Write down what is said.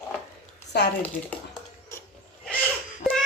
ಸಾರು ಇರಬೇಕು.